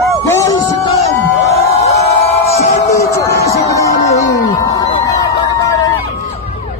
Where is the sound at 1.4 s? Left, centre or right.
Centre.